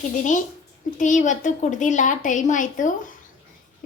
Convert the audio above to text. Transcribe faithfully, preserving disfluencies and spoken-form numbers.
ಇದ್ದೀನಿ. ಟೀ ಇವತ್ತು ಕುಡ್ದಿಲ್ಲ, ಟೈಮ್ ಆಯಿತು.